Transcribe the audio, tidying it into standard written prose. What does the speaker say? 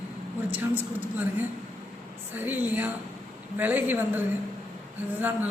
ஒரு சான்ஸ் கொடுத்து பாருங்கள். சரியில்லையா விலகி வந்துடுங்க, அதுதான்.